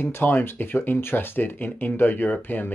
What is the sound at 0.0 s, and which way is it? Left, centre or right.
Speech, left.